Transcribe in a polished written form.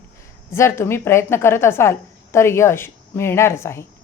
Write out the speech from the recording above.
जर तुम्ही प्रयत्न करत असाल तर यश मिळणारच आहे.